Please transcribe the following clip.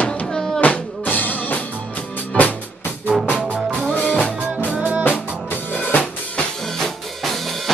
I love you. You know I love you now.